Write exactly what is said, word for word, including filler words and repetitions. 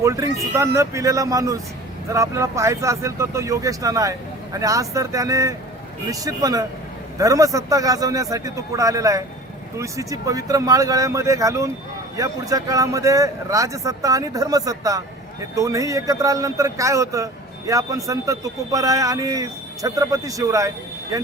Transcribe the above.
Cold drink सुद्धा न पिलेला माणूस जर आपल्याला पाहायचा असेल तर तो योगेश नाना आहे. आणि आज तर त्याने निश्चितपणे धर्मसत्ता गाजवण्यासाठी तो पुढे आलेला आहे. तुळशीची पवित्र माळ गळ्यामध्ये घालून या पुढच्या काळामध्ये राजसत्ता आणि धर्मसत्ता हे दोन्ही एकत्र आल्यानंतर काय होतं हे आपण संत तुकोबाराय आणि छत्रपती शिवराय.